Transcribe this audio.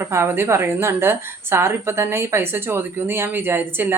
പ്രഭാവതി പറയുന്നുണ്ട്, സാർ ഇപ്പം തന്നെ ഈ പൈസ ചോദിക്കുമെന്ന് ഞാൻ വിചാരിച്ചില്ല.